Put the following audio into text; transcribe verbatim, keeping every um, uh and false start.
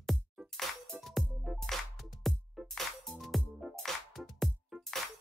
(no speech)